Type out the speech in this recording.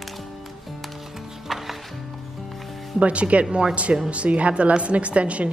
But you get more too. So you have the lesson extension.